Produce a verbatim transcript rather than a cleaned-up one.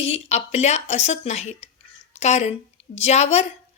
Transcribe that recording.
ही आपल्या असत नाहीत, कारण ज्यावर.